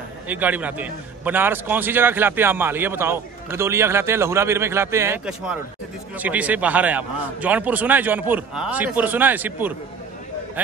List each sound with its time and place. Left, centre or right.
0.3 s a man's voice: centre